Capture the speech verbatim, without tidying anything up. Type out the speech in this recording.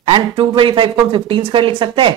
And two twenty five को हम fifteen square लिख सकते हैं।